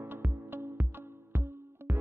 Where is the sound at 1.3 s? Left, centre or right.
Right.